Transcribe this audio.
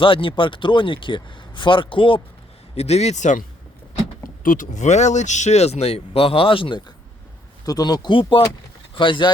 Задні парктроніки, фаркоп. І дивіться, тут величезний багажник. Тут воно купа.